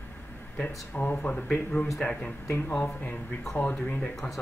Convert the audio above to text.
That's all for the bedrooms that I can think of and recall during that